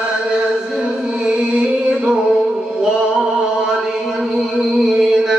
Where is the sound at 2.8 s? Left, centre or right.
Centre.